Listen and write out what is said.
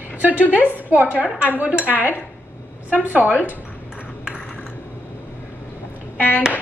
So to this water, I'm going to add some salt and